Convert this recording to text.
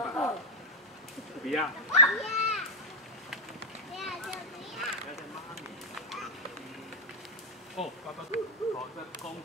不要。不要。哦，爸爸，好，在公。